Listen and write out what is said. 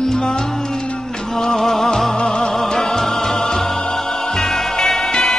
My heart.